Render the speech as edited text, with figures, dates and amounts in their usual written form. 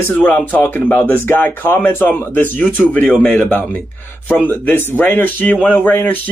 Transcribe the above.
This is what I'm talking about. This guy comments on this YouTube video made about me. From this Rainer Shee, one of Rainer.